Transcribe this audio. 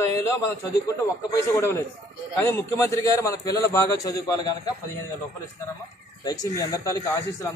టైంలో మనం చదువుకుంటే ఒక్క పైసా కూడా లేదు. కానీ ముఖ్యమంత్రి గారు మన పిల్లలు బాగా చదువుకోవాలి కనుక 15,000 రూపాయలు ఇస్తున్నారమ్మా. దయచేసి మీ అందరి తాలూకు ఆశీస్సులు.